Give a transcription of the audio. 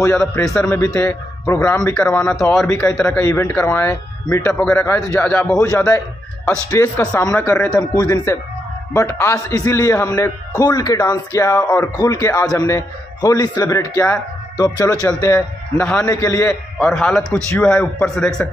ज़्यादा प्रेशर में भी थे, प्रोग्राम भी करवाना था और भी कई तरह का इवेंट करवाएं, मीटअप वगैरह करवाएं, तो बहुत ज़्यादा स्ट्रेस का सामना कर रहे थे हम कुछ दिन से। बट आज इसीलिए हमने खुल के डांस किया है और खुल के आज हमने होली सेलिब्रेट किया है। तो अब चलो चलते हैं नहाने के लिए। और हालत कुछ यूँ है, ऊपर से देख सकते।